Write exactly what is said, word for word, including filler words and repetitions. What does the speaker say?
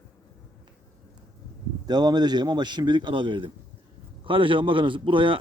Devam edeceğim ama şimdilik ara verdim. Kardeşlerim bakınız buraya.